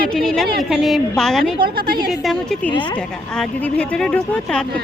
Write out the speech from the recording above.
হেঁটে নিলাম। এখানে বাগানের টিকিটের দাম হচ্ছে 30 টাকা, আর যদি ভেতরে ঢোকো তার।